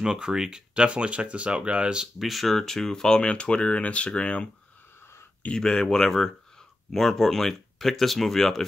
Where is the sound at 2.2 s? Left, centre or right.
Centre; by 4.4 s left.